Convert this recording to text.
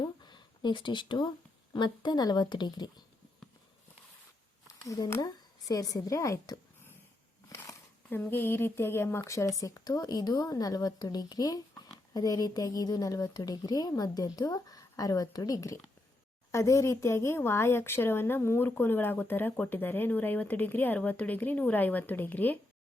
Next ಇಷ್ಟು, ಮತ್ತೆ 40 degree. ಇದನ್ನು ಸೇರಿಸಿದರೆ ಆಯಿತು. ನಮಗೆ ಈ ರೀತಿಯಾಗಿ ಎಮ್ ಅಕ್ಷರ ಸಿಕ್ತು. ಇದು 40 ಡಿಗ್ರಿ, ಅದೇ ರೀತಿಯಾಗಿ ಇದು 40 ಡಿಗ್ರಿ, ಮಧ್ಯದ್ದು 60 ಡಿಗ್ರಿ. ಅದೇ ರೀತಿಯಾಗಿ ವಾಯ್ ಅಕ್ಷರವನ್ನು ಮೂರು ಕೋನಗಳಾಗೋ ಥರ ಕೊಟ್ಟಿದ್ದಾರೆ. 150 degree, 60 degree, 150 degree.